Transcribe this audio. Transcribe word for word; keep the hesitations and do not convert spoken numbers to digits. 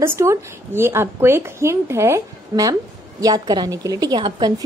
Understood? ये आपको एक हिंट है मैम याद कराने के लिए, ठीक है। आप कंफ्यूज।